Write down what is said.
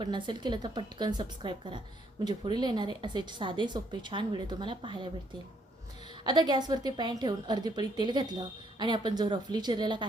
पण नसेल केलं तर पटकन सबस्क्राईब करा, म्हणजे पुढील येणारे असे साधे सोपे छान व्हिडिओ तुम्हाला पाहायला भेटतील. आता गॅसवरती पॅन ठेवून अर्धी पळी तेल घातलं आणि आपण जो रफली चिरलेला.